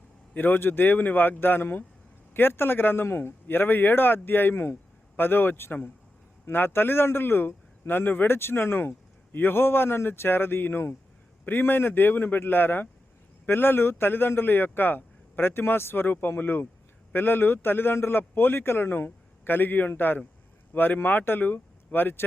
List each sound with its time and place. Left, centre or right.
0.3 s speech: left